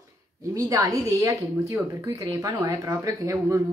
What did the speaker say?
E mi dà l'idea che il motivo per cui crepano è proprio che uno